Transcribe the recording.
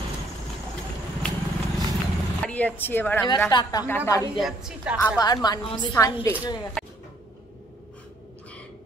বাড়ি যাচ্ছি এবার আমরা, বাড়ি যাচ্ছি আবার সানডে।